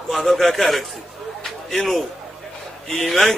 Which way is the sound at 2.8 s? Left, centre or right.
Centre.